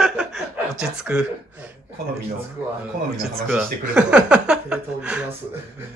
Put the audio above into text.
落ち着く。好みの話してくれた。テレ東にします。